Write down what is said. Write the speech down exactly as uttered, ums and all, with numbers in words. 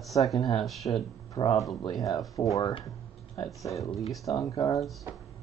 Second half should probably have four, I'd say at least on cards.